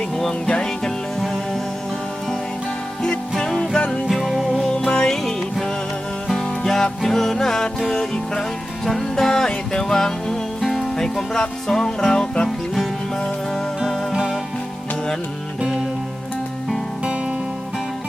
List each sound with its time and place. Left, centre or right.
0.2 s music: centre
3.3 s music: centre
4.1 s music: centre
4.8 s music: centre
10.9 s music: centre
14.1 s music: centre